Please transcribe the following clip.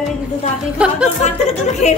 কিন্তু তাড়াতাড়ি খাওয়া দাওয়া।